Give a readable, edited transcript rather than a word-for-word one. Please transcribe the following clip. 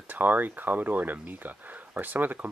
Atari, Commodore, and Amiga are some of the